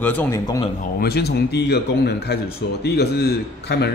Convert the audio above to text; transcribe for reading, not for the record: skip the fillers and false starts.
个重点功能哈，我们先从第一个功能开始说。第一个是开门。